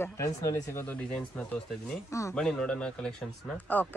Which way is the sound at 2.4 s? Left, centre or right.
Centre.